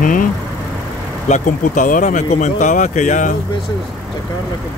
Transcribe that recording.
La computadora me comentaba que ya... Dos veces checar la computadora.